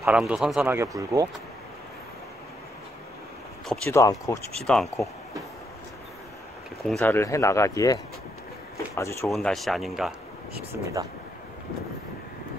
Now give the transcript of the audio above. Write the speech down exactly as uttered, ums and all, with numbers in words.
바람도 선선하게 불고 덥지도 않고 춥지도 않고 공사를 해 나가기에 아주 좋은 날씨 아닌가 싶습니다.